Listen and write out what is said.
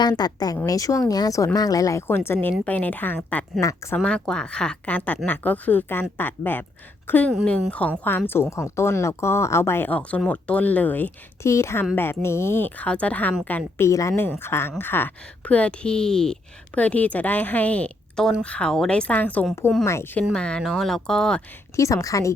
การตัดแต่งในช่วงนี้ส่วนมากหลาย ๆ คนจะเน้นไปในทางตัดหนักซะมากกว่าค่ะ การตัดหนักก็คือการตัดแบบครึ่งหนึ่งของความสูงของต้น แล้วก็เอาใบออกจนหมดต้นเลย ที่ทำแบบนี้เขาจะทำกันปีละ1ครั้งค่ะ เพื่อที่จะได้ให้ต้นเขาได้สร้างทรงพุ่มใหม่ขึ้นมาเนาะแล้วก็ที่สำคัญอีก